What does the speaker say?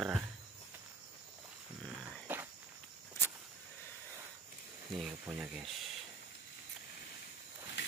Ini kebunnya guys.